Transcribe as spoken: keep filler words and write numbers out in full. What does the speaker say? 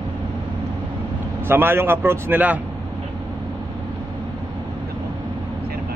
Sama yung approach nila.